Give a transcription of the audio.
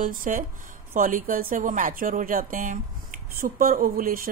है, फॉलिकल्स है, वो मैच्योर हो जाते हैं। Super ovulation.